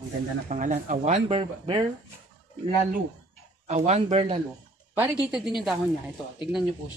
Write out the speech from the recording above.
Ang ganda ng pangalan. Awan Berlalu. Awan Berlalu. Variegated din yung dahon niya. Ito, tignan niyo po siya.